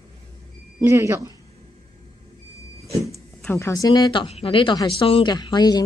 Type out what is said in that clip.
呢個肉同頭先呢度，嗱，呢度係鬆嘅，可以影。